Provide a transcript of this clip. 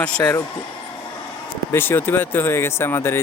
মাসের বেশি অতিবাহিত হয়ে গেছে আমাদের এই।